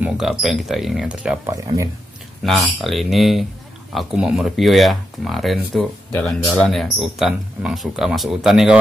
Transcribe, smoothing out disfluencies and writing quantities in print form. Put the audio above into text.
Semoga apa yang kita inginkan tercapai, amin. Nah, kali ini aku mau mereview ya. Kemarin tuh jalan-jalan ya ke hutan, emang suka masuk hutan nih kawan.